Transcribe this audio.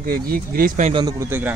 Greece paint வந்து கொடுத்துருக்காங்க.